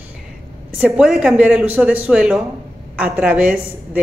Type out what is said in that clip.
Se puede cambiar el uso de suelo a través de